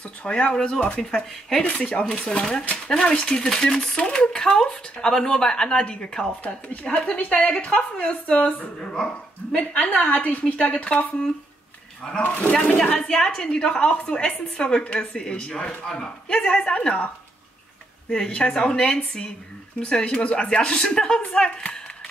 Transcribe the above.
Zu teuer oder so. Auf jeden Fall hält es sich auch nicht so lange. Dann habe ich diese Dim Sum gekauft, aber nur weil Anna die gekauft hat. Ich hatte mich da ja getroffen, Justus. Mit Anna hatte ich mich da getroffen. Anna? Ja, mit der Asiatin, die doch auch so essensverrückt ist wie ich. Die heißt Anna. Ja, sie heißt Anna. Ich heiße auch Nancy. Es müssen ja nicht immer so asiatische Namen sein.